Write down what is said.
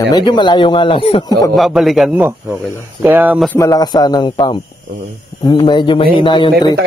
Medyo malayo nga lang yung pagbabalikan mo. Okay lang. Kaya mas malakas sanang pump. Medyo mahina yung